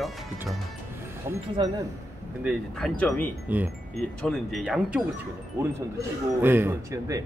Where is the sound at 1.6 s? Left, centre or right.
Right.